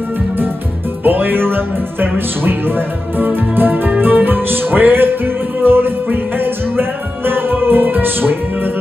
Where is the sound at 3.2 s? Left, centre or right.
Right.